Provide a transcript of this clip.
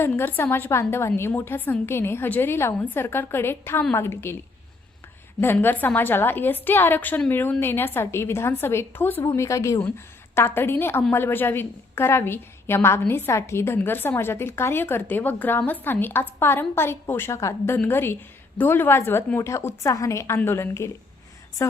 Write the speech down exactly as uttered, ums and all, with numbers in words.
धनगर समाज बांधवांनी मोठ्या संख्येने हजेरी लावून सरकारकडे ठाम मागणी केली. धनगर समाजाला एस टी आरक्षण मिळवून देण्यासाठी विधानसभेत ठोस भूमिका घेऊन तातडीने अंमलबजावणी करावी या मागणीसाठी धनगर समाजातील कार्यकर्ते व ग्रामस्थांनी आज पारंपरिक पोशाखात धनगरी ढोल वाजवत मोठ्या उत्साहाने आंदोलन केले.